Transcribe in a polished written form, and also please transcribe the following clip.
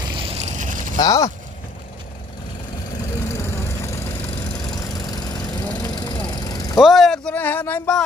হ্যাঁ, ওই একজনে হ্যাঁ নাইমবা।